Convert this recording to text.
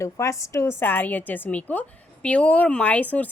First sari వచ్చేసి మీకు pure Mysore.